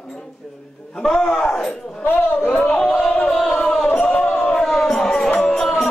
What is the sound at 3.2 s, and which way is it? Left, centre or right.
Music, centre.